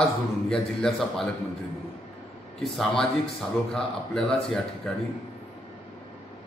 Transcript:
जोडून या जिल्ह्याचा पालकमंत्री म्हणून की सामाजिक सालोखा आपल्यालाच या ठिकाणी.